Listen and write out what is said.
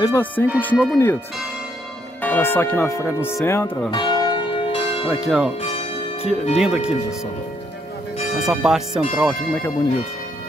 Mesmo assim, continua bonito. Olha só aqui na frente, no centro, ó. Olha aqui, ó. Que lindo aqui, pessoal. Essa parte central aqui, como é que é bonito.